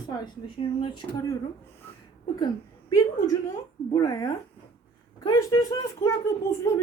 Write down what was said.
Sayesinde şimdi bunları çıkarıyorum. Bakın, bir ucunu buraya karıştırırsanız kulaklık bozulabilir.